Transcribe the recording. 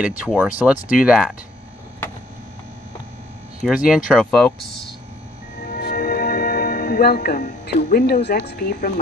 Tour, so let's do that. Here's the intro, folks. Welcome to Windows XP from